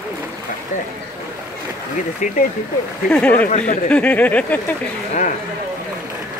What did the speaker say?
ಅಷ್ಟೇ ಮುಗೀತು. City city ಮಾಡ್ಕೊಡ್ರಿ. ಹಾಂ.